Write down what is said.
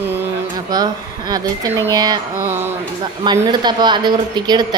അപ്പോൾ അത് വെച്ചിട്ടുണ്ടെങ്കിൽ മണ്ണെടുത്തപ്പോൾ അത് വൃത്തിക്ക് എടുത്ത.